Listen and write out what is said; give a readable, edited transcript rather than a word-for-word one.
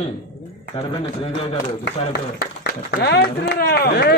కడబండి శ్రీదేవి గారు దుస్సాలతో.